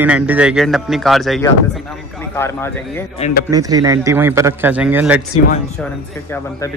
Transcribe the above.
390 जाएगी एंड अपनी कार जाएगी। आते समय हम अपनी कार में आ जाएंगे एंड अपनी 390 वहीं पर रख के आ जाएंगे। Let's see वहाँ इंश्योरेंस का क्या बनता है।